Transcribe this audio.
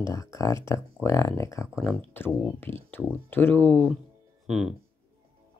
Karta koja nekako nam trubi tu. Turu.